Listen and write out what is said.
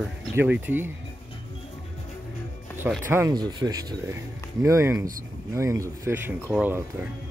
Gili T. Saw tons of fish today. Millions, millions of fish and coral out there.